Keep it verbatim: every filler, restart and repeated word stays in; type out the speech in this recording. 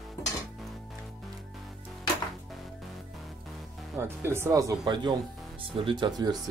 А теперь сразу пойдем сверлить отверстие.